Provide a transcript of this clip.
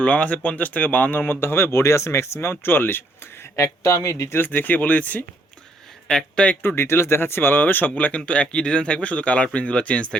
Long আছে 50 থেকে 52-র মধ্যে হবে, বডি আছে ম্যাক্সিমাম 44। একটা আমি ডিটেলস দেখিয়ে বলে দিচ্ছি, একটা একটু ডিটেলস দেখাচ্ছি ভালোভাবে। সবগুলো কিন্তু একই ডিজাইন থাকবে, শুধু কালার প্রিন্টগুলো চেঞ্জ থাকবে।